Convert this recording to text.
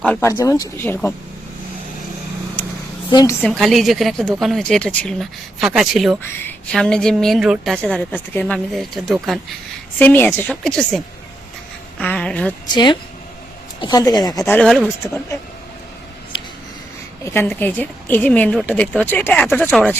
কলপার যেমন ছিল সেরকম same to same. খালি এই যেখানে একটা দোকান হয়েছে এটা ছিল না, ফাঁকা ছিল। সামনে যে মেন রোডটা আছে তার পাশ থেকে মামিদের একটা দোকান, সেমই আছে, সব কিছু সেম। আর হচ্ছে এখান থেকে দেখা তাহলে ভালো বুঝতে পারবে। এখান থেকে এই যে মেন রোডটা দেখতে পাচ্ছ, এটা এতটা চওড়া।